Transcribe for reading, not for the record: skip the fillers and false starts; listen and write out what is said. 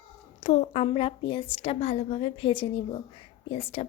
তো আমরা পেঁয়াজটা ভালোভাবে ভেজে নিব। পেঁয়াজটা।